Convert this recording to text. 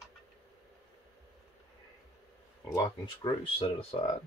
Locking screw, set it aside.